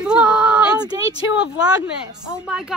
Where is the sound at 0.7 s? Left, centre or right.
Centre.